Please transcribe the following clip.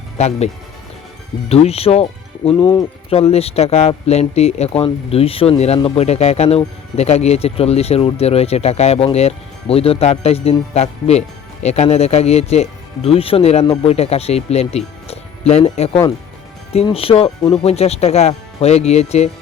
থাকবে। 239 টাকা প্ল্যানটি এখন 299 টাকা। এখানেও দেখা গিয়েছে 40-এর ঊর্ধ্বে রয়েছে টাকা এবং এর বৈধতা 28 দিন থাকবে। এখানে দেখা গিয়েছে 299 টাকা সেই প্ল্যানটি। প্ল্যান এখন 349 টাকা হয়ে গিয়েছে।